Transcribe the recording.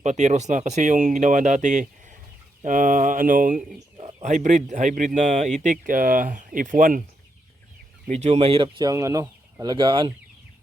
Patiros na kasi yung ginawa dati, ano, hybrid na itik, F1. Medyo mahirap siyang ano, alagaan.